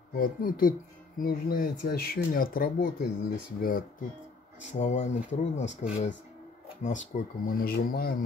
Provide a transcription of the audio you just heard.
Вот, ну тут нужно эти ощущения отработать для себя. Тут словами трудно сказать, насколько мы нажимаем.